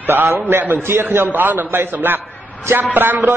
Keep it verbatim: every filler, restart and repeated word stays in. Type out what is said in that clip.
ព្រះអង្គអ្នកបញ្ជាខ្ញុំព្រះអង្គដើម្បីសម្លាប់ចាប់ប្រាំរយ។